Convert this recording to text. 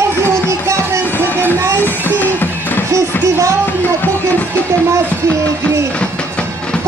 Този уникален 17-ти фестивал на кукерските маски и игри.